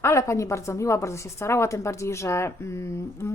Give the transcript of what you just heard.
Ale pani bardzo miła, bardzo się starała, tym bardziej, że